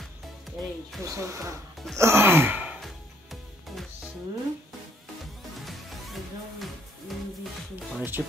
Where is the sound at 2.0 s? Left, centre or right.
Right.